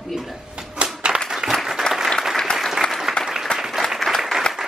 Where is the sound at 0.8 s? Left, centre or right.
Right.